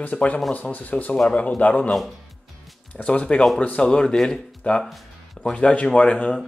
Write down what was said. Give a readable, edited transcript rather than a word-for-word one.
Você pode ter uma noção se o seu celular vai rodar ou não. É só você pegar o processador dele, tá? A quantidade de memória RAM.